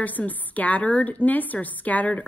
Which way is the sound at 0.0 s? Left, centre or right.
Left.